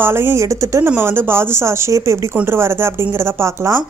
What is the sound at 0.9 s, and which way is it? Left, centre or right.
Speech, right.